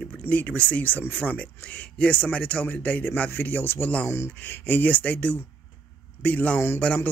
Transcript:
need to receive something from it. Yes, somebody told me today that my videos were long. And yes, they do be long, but I'm